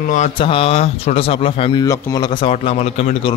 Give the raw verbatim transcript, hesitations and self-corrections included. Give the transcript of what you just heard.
आजचा हा छोटासा आपला फॅमिली ब्लॉग तुम्हाला कसा वाटला आम्हाला कमेंट करून.